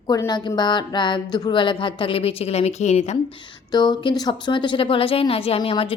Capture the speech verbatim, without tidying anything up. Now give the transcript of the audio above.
করে নাও, কিংবা দুপুরবেলা ভাত থাকলে বেঁচে গেলে আমি খেয়ে নিতাম। তো কিন্তু সবসময় তো সেটা বলা যায় না যে আমি আমার।